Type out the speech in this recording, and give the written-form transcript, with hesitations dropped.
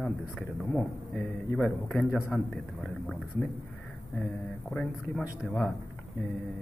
なんですけれども、いわゆる保険者算定と言われるものですね。これにつきましては、